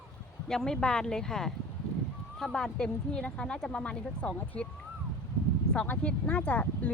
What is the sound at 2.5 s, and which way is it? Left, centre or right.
Speech, centre.